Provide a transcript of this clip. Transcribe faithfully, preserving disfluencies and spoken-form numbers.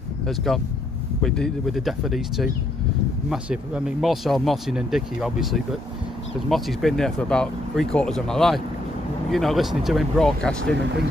Has gone with the, with the death of these two. Massive. I mean, more so Motty than Dickie, obviously, but because Motty's been there for about three quarters of my life, you know, listening to him broadcasting and things.